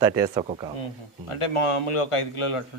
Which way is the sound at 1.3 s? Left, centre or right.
Left.